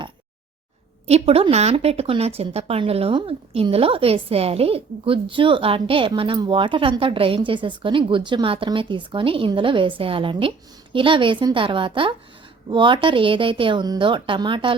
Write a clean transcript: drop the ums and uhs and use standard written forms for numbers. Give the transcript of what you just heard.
ఇప్పుడు నానబెట్టుకున్న చింతపండును ఇందులో వేసేయాలి. గుజ్జు అంటే మనం వాటర్ అంతా డ్రైన్ చేసేసుకొని గుజ్జు మాత్రమే తీసుకొని ఇందులో వేసేయాలండి. ఇలా వేసిన తర్వాత వాటర్ ఏదైతే ఉందో టమాటాలు.